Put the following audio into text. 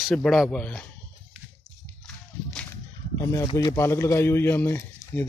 से बड़ा हुआ है। हमने आपको ये पालक लगाई हुई है हमने, ये।